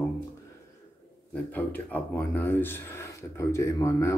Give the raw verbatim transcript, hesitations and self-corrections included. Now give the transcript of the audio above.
They poked it up my nose, they poked it in my mouth.